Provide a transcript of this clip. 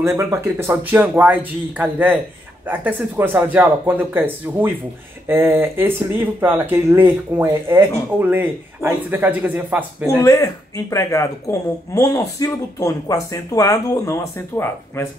Lembrando para aquele pessoal de Tianguá e de Cariré, até que você ficou na sala de aula, quando eu quero esse ruivo, esse livro para aquele ler com R ou ler. Aí você tem aquela dicasinha fácil, né? O ler empregado como monossílabo tônico acentuado ou não acentuado. Começa.